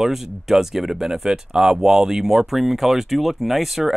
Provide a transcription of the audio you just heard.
Does give it a benefit, while the more premium colors do look nicer.